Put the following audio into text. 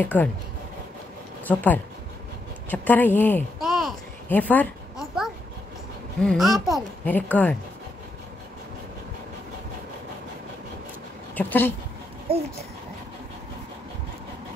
Good, super. చెప్తారా? A. A for? Apple. Very good. చెప్తారా?